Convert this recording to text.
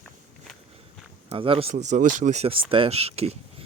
А зараз залишилися стежки.